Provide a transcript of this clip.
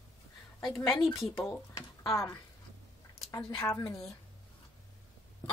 Like many people, I didn't have many.